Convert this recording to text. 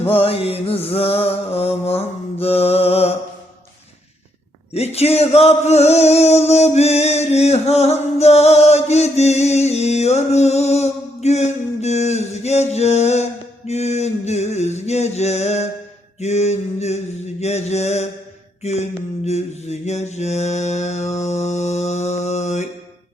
Aynı zamanda. İki kapılı bir handa gidiyorum. Gündüz gece, gündüz gece, gündüz gece, gündüz gece. Oy.